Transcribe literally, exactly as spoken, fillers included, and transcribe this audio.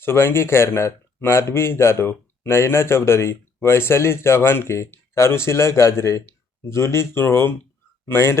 Shubhangi Khairnar, Madhavi Jadhav, Nayana Chaudhari, Vaishali Chavhanke, Charushila Gajare, Julie Chrome, Mahendra.